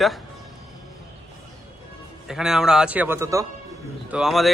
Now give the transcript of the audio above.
এখানে আমরা আছি আপাতত। তো আমাদের।